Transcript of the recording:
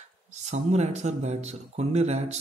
Some rats are bats, కొన్ని rats.